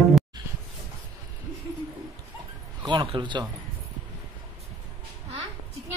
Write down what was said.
କ'ଣ ଖେଳୁଛ?